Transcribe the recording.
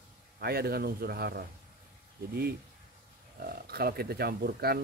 Kaya dengan unsur hara. Jadi kalau kita campurkan